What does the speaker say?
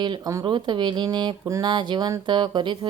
अमृतवेलीने पुन्हा जिवंत करीत होती.